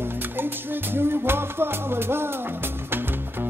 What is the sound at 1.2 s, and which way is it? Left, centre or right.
Music, right.